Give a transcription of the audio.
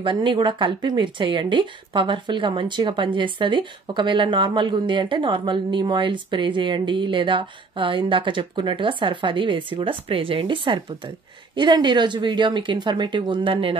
ఇవన్నీ కూడా కలిపి మీరు చేయండి, పవర్ఫుల్గా మంచిగా పనిచేస్తుంది. ఒకవేళ నార్మల్గా ఉంది అంటే normal neem oil spray చేయండి, లేదా ఇందాక చెప్పుకున్నట్టుగా సర్ఫ్ అది వేసి కూడా స్ప్రే చేయండి, సరిపోతుంది. ఇదండి ఈరోజు వీడియో, మీకు ఇన్ఫర్మేటివ్ ఉందని నేను